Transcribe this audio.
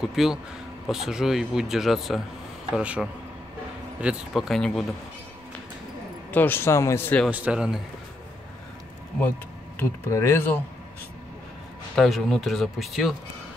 Купил, посажу и будет держаться хорошо. Резать пока не буду. То же самое с левой стороны. Вот тут прорезал. Также внутрь запустил.